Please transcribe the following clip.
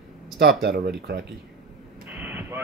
Stop that already, Cracky.